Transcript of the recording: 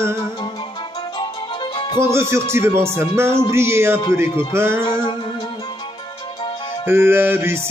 Prendre furtivement sa main, oublier un peu les copains. La